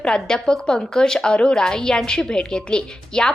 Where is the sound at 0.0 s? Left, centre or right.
Centre.